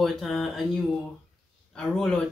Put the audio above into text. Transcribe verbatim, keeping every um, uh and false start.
A, a new a rollout.